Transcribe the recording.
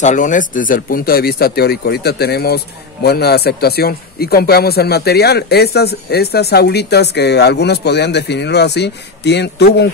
Salones desde el punto de vista teórico. Ahorita tenemos buena aceptación y compramos el material. Estas aulitas, que algunos podrían definirlo así, tuvo un